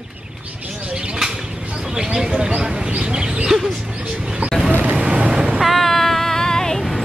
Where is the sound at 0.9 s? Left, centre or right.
Right.